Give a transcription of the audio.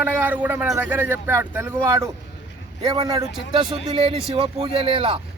గారు కూడా మన దగ్గర చెప్పాడు, తెలుగువాడు ఏమన్నాడు? చిత్తశుద్ధి లేని శివ పూజ లేలా.